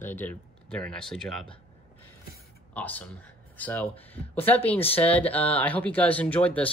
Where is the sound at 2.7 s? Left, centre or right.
Centre.